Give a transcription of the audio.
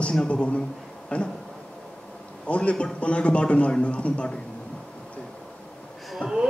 पसिना बगाउनु, होइन? अरूले बनाएको बाटो नहिँड्नु, आफ्नो बाटो हिँड्नु। त्यही।